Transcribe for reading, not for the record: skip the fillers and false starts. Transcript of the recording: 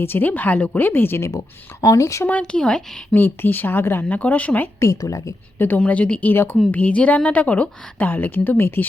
চেড়ে ভালো করে ভেজে নেব। অনেক সময় কি হয়, মেথি শাক রান্না করার সময় তেতো লাগে, তো তোমরা যদি এরকম ভেজে রান্নাটা করো তাহলে কিন্তু মেথি